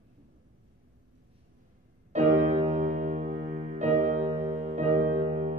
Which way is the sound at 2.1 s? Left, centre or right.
Right.